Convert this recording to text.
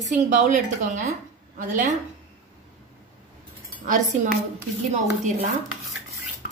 Mixing Pavul எடுத்துக்கோங்க. அதில் அரிசி மாவு, இட்லி மாவு ஊற்றிடலாம்.